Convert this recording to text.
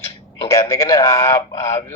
ఇంకా అందుకనే ఆ.